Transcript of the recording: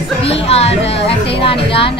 We are at Tehran, Iran.